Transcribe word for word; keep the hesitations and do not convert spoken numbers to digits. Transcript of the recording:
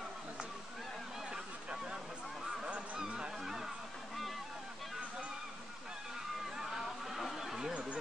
Mm.